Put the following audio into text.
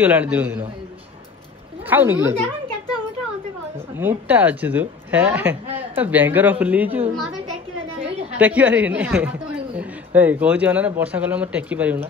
ଗଲାଣି ଦିନକୁ ଦିନ। ଖାଉନି କିଲୋ ତୁ? ମୋଟା ଅଛୁ ତୁ। ହେ ବ୍ୟାଙ୍କର ଫୁଲିଛୁ, ଟେକି ପାରିବିନି। ଏଇ କହୁଛି ନା, ବର୍ଷା କଲେ ମୁଁ ଟେକି ପାରିବୁ ନା।